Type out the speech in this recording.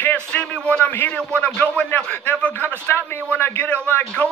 Can't see me when I'm heated, when I'm going now. Never gonna stop me when I get it like going.